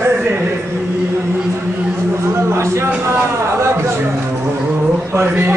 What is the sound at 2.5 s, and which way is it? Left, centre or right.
Music, right.